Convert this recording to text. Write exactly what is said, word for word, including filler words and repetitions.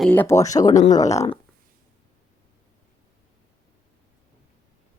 നല്ല പോഷകഗുണങ്ങളുള്ളതാണ്.